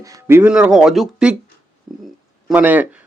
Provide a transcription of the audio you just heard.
বিভিন্ন রকম অযৌক্তিক মানে।